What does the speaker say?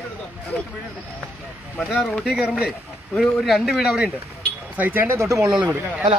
മറ്റേ റോട്ടിൽ കയറുമ്പോഴേ ഒരു രണ്ട് വീട് അവിടെ ഉണ്ട്. സൈച്ചേന്റെ തൊട്ട് മുകളിലുള്ള വീട് അല്ല.